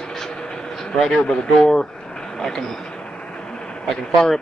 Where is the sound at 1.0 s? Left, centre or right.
Centre.